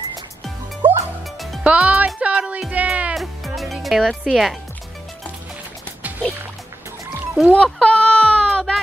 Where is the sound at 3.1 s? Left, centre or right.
Centre.